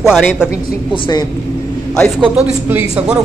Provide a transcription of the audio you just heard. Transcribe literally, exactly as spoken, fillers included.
quarenta, vinte e cinco por cento. Aí ficou todo explícito. Agora eu